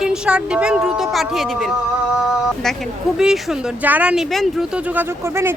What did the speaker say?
Screenshot দিবেন, দ্রুত পাঠিয়ে দিবেন। দেখেন খুবই সুন্দর, যারা নেবেন দ্রুত যোগাযোগ করবেন।